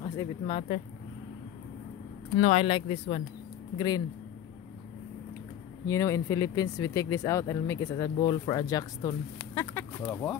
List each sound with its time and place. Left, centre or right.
0.0 s speech: centre
2.3 s speech: left
5.9 s speech: centre
9.4 s a sound: centre